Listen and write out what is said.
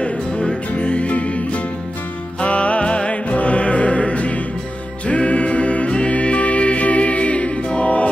Ever dreamed. I'm learning to lean.